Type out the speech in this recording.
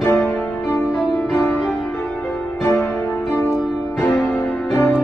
(no speech)